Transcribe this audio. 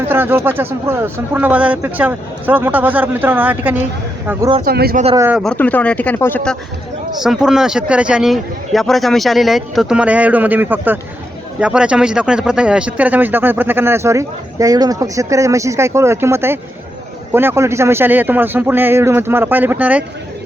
मित्रांनो, जवळपासच्या संपूर्ण संपूर्ण बाजारापेक्षा सर्वात मोठा बाजार मित्रांनो या ठिकाणी गुरुवारचा म्हैस बाजार भरतो. मित्रांनो, या ठिकाणी पाहू शकता, संपूर्ण शेतकऱ्याच्या आणि व्यापाऱ्याच्या म्हशी आलेल्या आहेत. तर तुम्हाला ह्या व्हिडिओमध्ये मी फक्त व्यापाऱ्याच्या म्हशी दाखवण्याचा प्रयत्न, शेतकऱ्याच्या म्हशी दाखवण्याचा प्रयत्न करणार आहे. सॉरी, या व्हिडिओमध्ये फक्त शेतकऱ्याच्या म्हशीची काय किंमत आहे, कोण्या क्वालिटीच्या म्हशी आलेल्या आहे, तुम्हाला संपूर्ण या व्हिडिओमध्ये तुम्हाला पाहायला भेटणार आहेत.